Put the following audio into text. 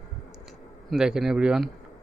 দেখেন এভরিওয়ান।